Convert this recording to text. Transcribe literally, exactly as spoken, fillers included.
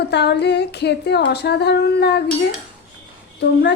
তাহলে খেতে অসাধারণ লাগবে। তোমরা।